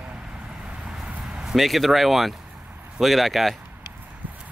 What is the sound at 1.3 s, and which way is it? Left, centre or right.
Speech, centre.